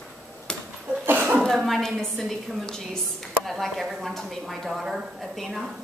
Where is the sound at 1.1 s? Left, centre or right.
Right.